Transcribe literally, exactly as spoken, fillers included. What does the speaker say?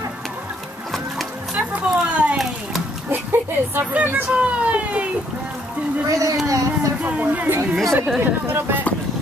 Surfer boy! Surfer boy! Right there, yeah, surfer boy. A little bit.